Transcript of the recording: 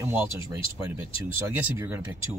And Walter's raced quite a bit too. So I guess if you're going to pick two